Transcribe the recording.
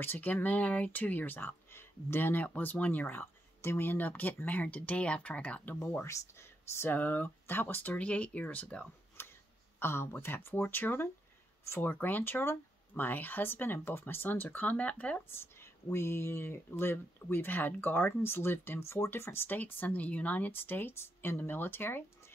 To get married 2 years out. Then it was 1 year out. Then we ended up getting married the day after I got divorced. So that was 38 years ago. We've had 4 children, 4 grandchildren. My husband and both my sons are combat vets. We've had gardens, lived in 4 different states in the United States in the military.